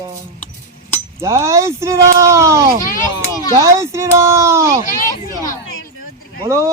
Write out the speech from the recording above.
జై శ్రీరామ్, జై శ్రీరామ్, బోలో.